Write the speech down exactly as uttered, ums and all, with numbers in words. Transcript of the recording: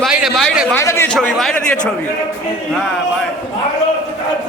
বাইরে বাইরে বাইরে দিয়ে ছবি, বাইরে দিয়ে ছবি। হ্যাঁ, বাইরে। ভারত।